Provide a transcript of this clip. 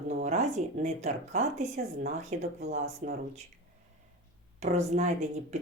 Разі не торкатися знахідок власноруч. Про знайдені